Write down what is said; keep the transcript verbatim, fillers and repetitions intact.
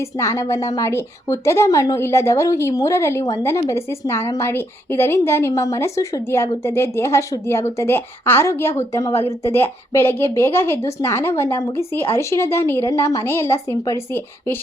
ಸ್ನಾನವನ್ನು ಮಾಡಿ. ಹುತ್ತದ ಮಣ್ಣು ಇಲ್ಲದವರು ಈ ಮೂರರಲ್ಲಿ ಒಂದನ್ನು ಬೆರೆಸಿ ಸ್ನಾನ ಮಾಡಿ. ಇದರಿಂದ ನಿಮ್ಮ ಮನಸ್ಸು ಶುದ್ಧಿಯಾಗುತ್ತದೆ, ದೇಹ ಶುದ್ಧಿಯಾಗುತ್ತದೆ, ಆರೋಗ್ಯ ಉತ್ತಮವಾಗಿರುತ್ತದೆ. ಬೆಳಗ್ಗೆ ಬೇಗ ಎದ್ದು ಸ್ನಾನವನ್ನು ಮುಗಿಸಿ ಅರಿಶಿಣದ ನೀರನ್ನು ಮನೆಯೆಲ್ಲ ಸಿಂಪಡಿಸಿ.